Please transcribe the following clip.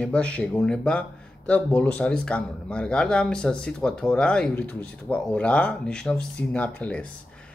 შეგონება და ბოლოს არის კანონი. მაგრამ გარდა ამისა, სიტყვა თორა, ივრითული სიტყვა ორა, ნიშნავს სინათლეს.